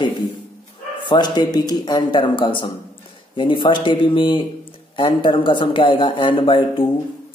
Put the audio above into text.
AP, first AP की N term का सम, यानी फर्स्ट एपी में एन टर्म का सम क्या आएगा, n/2।